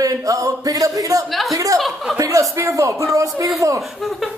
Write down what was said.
Uh-oh, pick it up, pick it up, No. Pick it up, pick it up, speakerphone, put it on speakerphone.